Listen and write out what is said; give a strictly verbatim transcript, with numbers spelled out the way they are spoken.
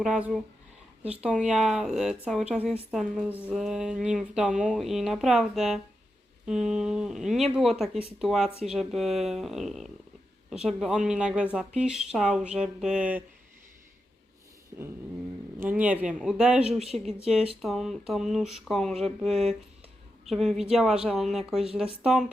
Urazu. Zresztą ja e, cały czas jestem z nim w domu i naprawdę mm, nie było takiej sytuacji, żeby, żeby on mi nagle zapiszczał, żeby mm, no nie wiem, uderzył się gdzieś tą, tą nóżką, żeby, żebym widziała, że on jakoś źle stąpa.